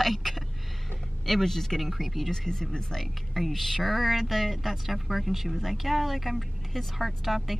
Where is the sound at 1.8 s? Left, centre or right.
Centre.